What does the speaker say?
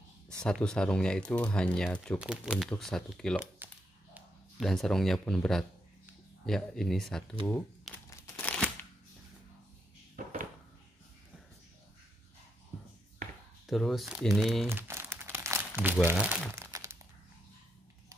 Satu sarungnya itu hanya cukup untuk 1 kilo dan sarungnya pun berat. Ya, ini satu. Terus ini dua.